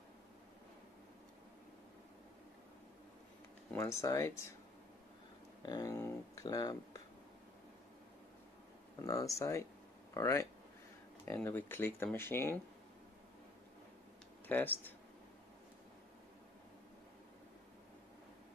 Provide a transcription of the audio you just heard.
One side and clamp another side. Alright, and we click the machine. Test.